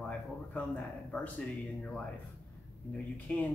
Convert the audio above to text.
Life, overcome that adversity in your life. You know, you can.